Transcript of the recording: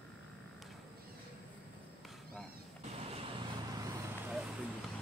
Nah. Kayak begini.